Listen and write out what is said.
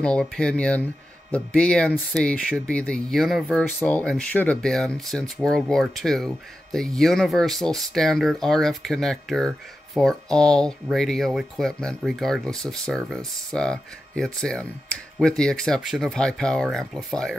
Opinion, the BNC should be the universal, and should have been since World War II, the universal standard RF connector for all radio equipment, regardless of service it's in, with the exception of high power amplifiers.